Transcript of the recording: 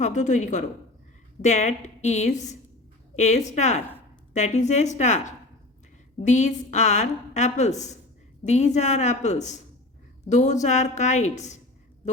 শব্দ তৈরি করো। That is a star. That is a star. These are apples. These are apples. Those are kites.